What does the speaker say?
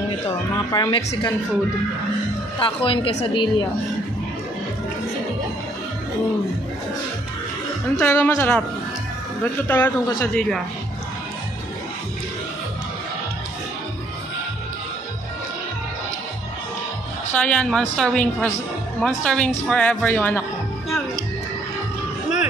Ito, mga parang Mexican food. Taco and quesadilla. Ano talaga masarap? Ba't ko talaga itong quesadilla? So, ayan, Monster Wings Forever yung anak ko.